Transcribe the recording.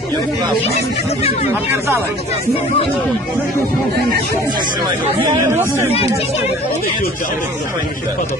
Napierdalaj. Trzymaj go.